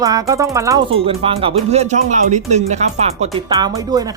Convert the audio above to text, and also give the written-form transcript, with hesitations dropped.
มาก็ต้องมาเล่าสู่กันฟังกับเพื่อนๆช่องเรานิดนึงนะครับ ฝากกดติดตามไว้ด้วยนะ